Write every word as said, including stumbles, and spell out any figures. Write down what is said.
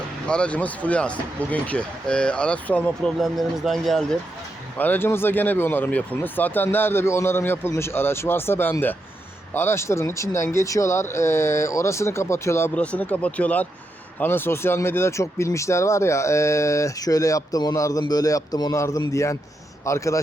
Aracımız Fluence bugünkü. Ee, araç su alma problemlerimizden geldi. Aracımızda gene bir onarım yapılmış. Zaten nerede bir onarım yapılmış araç varsa bende. Araçların içinden geçiyorlar. Ee, orasını kapatıyorlar, burasını kapatıyorlar. Hani sosyal medyada çok bilmişler var ya, ee, şöyle yaptım onardım, böyle yaptım onardım diyen arkadaş.